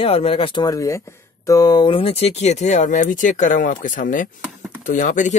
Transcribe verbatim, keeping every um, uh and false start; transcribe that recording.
और मेरा कस्टमर भी है, तो उन्होंने चेक किए थे और मैं भी चेक कर रहा हूँ आपके सामने। तो यहाँ पे देखिए।